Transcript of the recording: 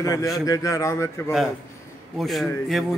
Öyle derdi rahmetli babam. He. O şimdi evin.